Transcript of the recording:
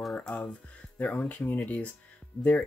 Of their own communities, there